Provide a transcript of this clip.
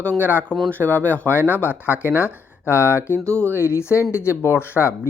পতঙ্গের আক্রমণ সেভাবে হয় না বা থাকে না। কিন্তু এই রিসেন্ট যে বর্ষা।